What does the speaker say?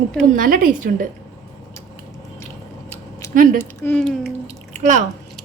ഉപ്പും നല്ല ടേസ്റ്റ് ഉണ്ട്. ഉണ്ട്. കൊള്ളാവോ?